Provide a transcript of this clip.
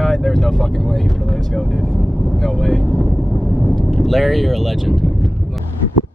Guy, there's no fucking way he would have let us go, dude. No way. Larry, you're a legend.